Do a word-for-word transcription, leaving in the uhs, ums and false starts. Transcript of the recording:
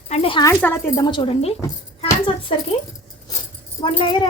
And hands ఎలా తీద్దామో చూడండి. Hands వచ్చేసరికి వన్ లేయర్.